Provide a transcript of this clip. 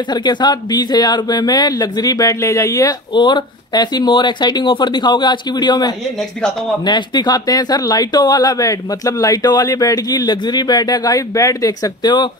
Sir के साथ 20,000 रुपए में लग्जरी बेड ले जाइए। और ऐसी more exciting offer दिखाओगे आज की वीडियो में। आइए नेक्स्ट दिखाता हूँ आपको। नेक्स्ट दिखाते हैं सर लाइटों वाला बेड, मतलब लाइटों वाली बेड की लग्जरी बेड है गाइस। बेड देख सकते हो।